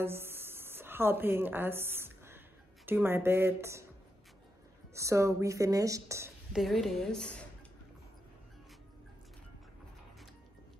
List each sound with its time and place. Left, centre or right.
0.0 s a sound: centre
2.9 s a woman's voice: centre
4.9 s a woman's voice: centre